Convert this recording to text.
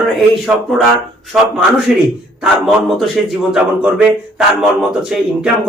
এই স্বপ্নটা সব মানুষেরই, তার মন মতো সে জীবনযাপন করবে, তার মন মতো সে ইনকাম।